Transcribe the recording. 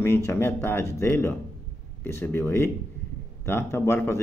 A metade dele, ó. Percebeu aí? Tá? Então bora fazer.